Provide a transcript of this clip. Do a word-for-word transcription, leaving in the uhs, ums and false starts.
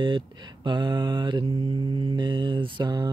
Baden.